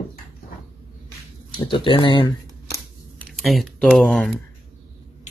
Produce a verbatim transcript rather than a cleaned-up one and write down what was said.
Esto tiene esto